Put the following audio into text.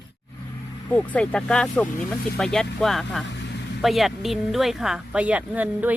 ปลูกใส่ตะกร้าส้มนี่มันสิประหยัดกว่าค่ะ ประหยัดดินด้วยค่ะ ประหยัดเงินด้วย